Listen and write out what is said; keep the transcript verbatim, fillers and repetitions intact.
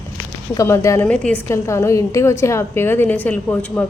ఇంకా మధ్యాహ్నమే తీసుకెళ్తాను. ఇంటికి వచ్చి హ్యాపీగా తినేసి వెళ్ళిపోవచ్చు మా.